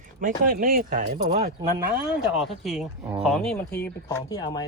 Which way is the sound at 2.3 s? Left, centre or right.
Centre.